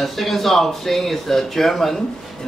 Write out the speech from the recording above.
The second song I'll sing is German.